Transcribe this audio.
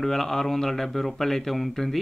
670 రూపాయలు అయితే ఉంటుంది.